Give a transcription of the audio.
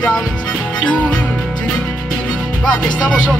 Va, que estamos.